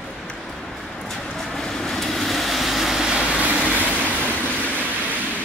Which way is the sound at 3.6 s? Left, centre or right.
Left.